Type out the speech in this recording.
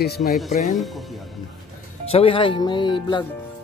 This is my friend. So hi, my vlog.